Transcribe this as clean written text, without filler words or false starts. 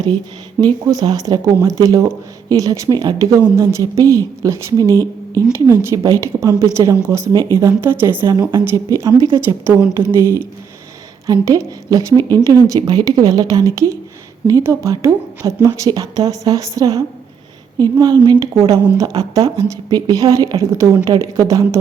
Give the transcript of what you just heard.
నీకు సహస్రకు మధ్యలో ఈ లక్ష్మి అడ్డుగా ఉందని చెప్పి లక్ష్మిని ఇంటి నుంచి బయటకు పంపించడం కోసమే ఇదంతా చేశాను అని చెప్పి అంబిక చెప్తూ ఉంటుంది. అంటే లక్ష్మి ఇంటి నుంచి బయటికి వెళ్ళటానికి నీతో పాటు పద్మాక్షి అత్త సహస్ర ఇన్వాల్వ్మెంట్ కూడా ఉందా అత్త అని చెప్పి విహారి అడుగుతూ ఉంటాడు. ఇక దాంతో.